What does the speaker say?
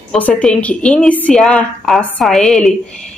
Você tem que iniciar a assar ele.